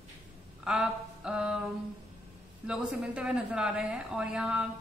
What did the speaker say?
आप लोगों से मिलते हुए नजर आ रहे हैं और यहाँ।